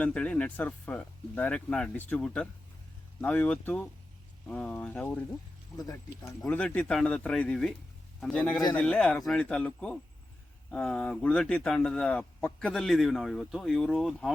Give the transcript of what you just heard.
ಅಂತೇಳಿ Netsurf ಡೈರೆಕ್ಟ್ನ distributor. ನಾವಿವತ್ತು ಯಾವ ಊರಿದು? ಗುಳದಟ್ಟಿ ತಾಂಡದ ಹತ್ರ ಇದ್ದೀವಿ. ವಿಜಯನಗರ ಜಿಲ್ಲೆ ಹರಪನಹಳ್ಳಿ ತಾಲೂಕು ಗುಳದಟ್ಟಿ ತಾಂಡದ ಪಕ್ಕದಲ್ಲಿದ್ದೀವಿ ನಾವು ಇವತ್ತು. ಇವರು.